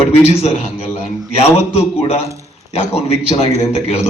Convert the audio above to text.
But Viji sir ಹಂಗಲ್ಲ. ಯಾವತ್ತೂ ಕೂಡ ಯಾಕೆ ಅವ್ನು ವಿಗ್ ಚೆನ್ನಾಗಿದೆ ಅಂತ ಕೇಳ್ದು.